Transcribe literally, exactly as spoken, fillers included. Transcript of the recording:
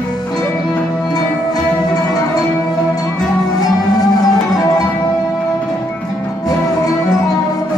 (no speech)